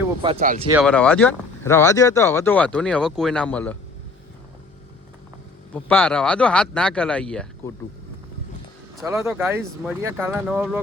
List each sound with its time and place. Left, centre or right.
0.2 s speech: centre
0.7 s speech: centre
5.7 s speech: centre
9.0 s speech: centre